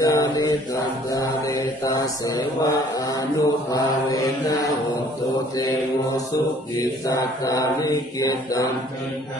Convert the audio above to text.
Jalitantāre tasseva ānubhāvena hotu devo sukhī sadā. Likkhitaṃ cintitaṃ